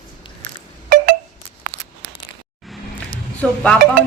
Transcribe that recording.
So பாப்பா.